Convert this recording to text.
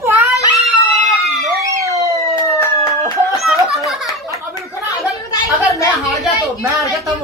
अभी रुको ना, अगर मैं हार गया तो, मैं हार गया तब।